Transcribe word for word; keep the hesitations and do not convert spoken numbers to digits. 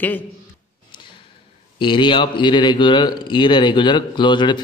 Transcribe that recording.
Okay, area of irregular irregular closed.